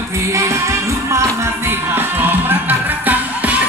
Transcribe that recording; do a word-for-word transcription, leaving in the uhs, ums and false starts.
ทีลุกมามาสิข้าปลอบรักกันรักกัน